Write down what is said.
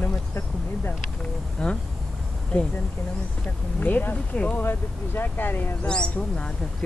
Não, mas tu tá com medo da porra. Hã? Quem? Tá dizendo que não, mas tu tá com medo. Medo de quê? Porra do jacaré, vai. Eu sou nada.